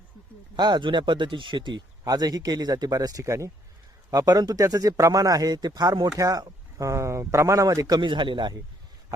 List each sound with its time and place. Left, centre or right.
0.5 s speech: right
2.0 s speech: right
4.1 s speech: right
8.0 s a man's voice: right